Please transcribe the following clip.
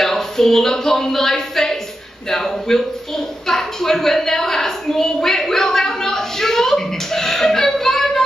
Thou fall upon thy face, thou wilt fall backward when thou hast more wit, wilt thou not, Jewel? And by